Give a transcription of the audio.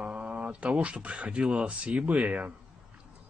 того, что приходило с eBay.